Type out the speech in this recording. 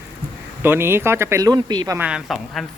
ตัวนี้ก็จะเป็นรุ่นปีประมาณ